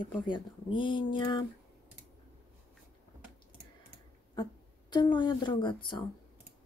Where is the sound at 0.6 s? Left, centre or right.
Centre.